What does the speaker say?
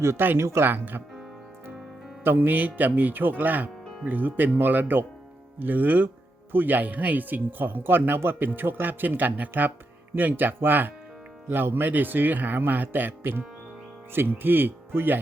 อยู่ใต้นิ้วกลางครับ ตรงนี้จะมีโชคลาภหรือเป็นมรดก หรือผู้ใหญ่ให้สิ่งของก็นับว่าเป็นโชคลาภเช่นกันนะครับ เนื่องจากว่า เราไม่ได้ซื้อหามาแต่เป็น สิ่งที่ผู้ใหญ่